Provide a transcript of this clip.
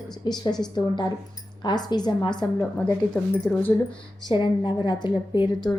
విశ్వసిస్తూ ఉంటారు. ఆశ్వీజ మాసంలో మొదటి 9 రోజులు శరన్నవరాత్రుల పేరుతో.